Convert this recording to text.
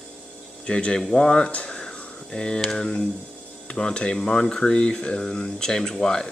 J.J. Watt, and Devontae Moncrief, and James White.